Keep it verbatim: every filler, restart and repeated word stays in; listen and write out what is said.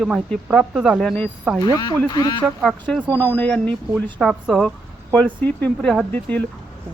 माहिती प्राप्त झाल्याने सहाय्यक पोलीस निरीक्षक अक्षय सोनावणे यांनी पोलीस स्टाफसह पळसी पिंपरी हद्दीतील.